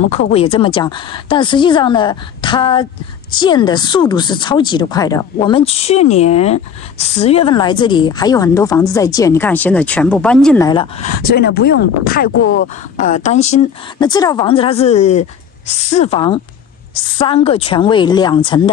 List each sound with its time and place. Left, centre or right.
0.1 s speech: centre
13.0 s speech: centre